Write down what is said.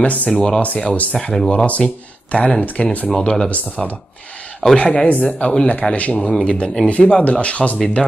المس الوراثي أو السحر الوراثي. تعال نتكلم في الموضوع ده باستفاضة. أول حاجة عايز أقول لك على شيء مهم جدا، إن في بعض الأشخاص بيدعوا.